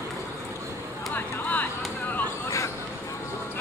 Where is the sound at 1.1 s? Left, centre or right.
Left.